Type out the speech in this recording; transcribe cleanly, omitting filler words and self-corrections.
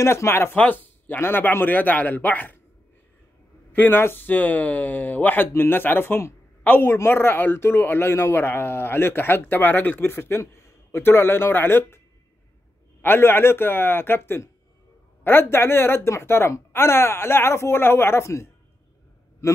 ناس ما اعرفهاش، يعني أنا بعمل رياضة على البحر، في ناس واحد من الناس عرفهم، أول مرة قلت له الله ينور عليك يا حاج، طبعا راجل كبير في السن، قلت له الله ينور عليك، قال له عليك يا كابتن، رد عليا رد محترم، أنا لا أعرفه ولا هو عرفني. من.